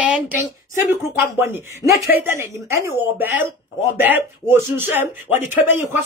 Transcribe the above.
Ɛnden sɛ me kuru kwambɔne na twa da n'anim ɛne wɔbɛm wɔbɛm wɔsunsuam wɔde twa bɛyi kɔ.